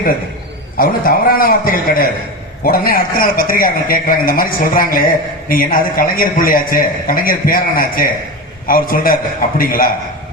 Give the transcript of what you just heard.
அது ஒன்றும் தவறான வார்த்தைகள் கிடையாது. உடனே அடுத்த நாள் பத்திரிகையாளர்கள் கேட்கறாங்க, இந்த மாதிரி சொல்றாங்களே, நீங்க என்ன அது கலைஞர் பிள்ளையாச்சே, கலைஞர் பேரனாச்சே. அவர் சொல்றாரு, அப்படிங்களா?